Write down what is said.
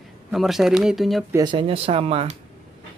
Nomor serinya itunya biasanya sama.